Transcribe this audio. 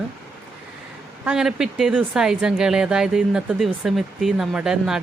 അങ്ങനെ പിറ്റേ ദിവസമായി ചങ്കളെ, അതായത് ഇന്നത്തെ ദിവസം എത്തി. നമ്മുടെ